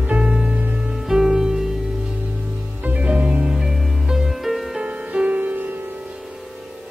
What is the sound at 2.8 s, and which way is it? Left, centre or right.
Music, right.